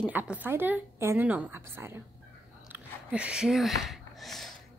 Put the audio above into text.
Apple cider and the normal apple cider.